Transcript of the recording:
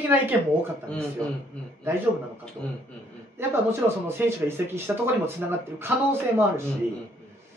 な意見も多かったんですよ。大丈夫なのかと。やっぱもちろんその選手が移籍したところにもつながってる可能性もあるし、